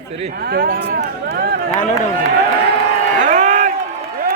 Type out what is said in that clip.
রে।